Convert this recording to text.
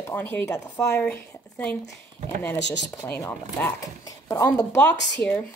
On here you got the fire thing, and then it's just plain on the back. But on the box here,